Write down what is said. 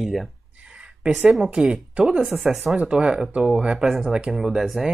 Percebam que todas essas seções, eu estou representando aqui no meu desenho.